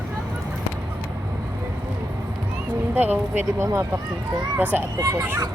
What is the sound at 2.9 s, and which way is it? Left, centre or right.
Speech, right.